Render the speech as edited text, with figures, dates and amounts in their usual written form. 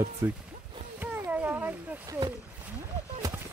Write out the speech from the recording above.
Herzig. Ja, ist doch schön.